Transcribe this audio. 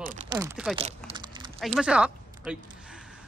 うん、って書いてある。はい、行きましょう。はい。